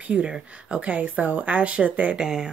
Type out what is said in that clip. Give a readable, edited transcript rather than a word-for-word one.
Pewter. Okay, so I shut that down.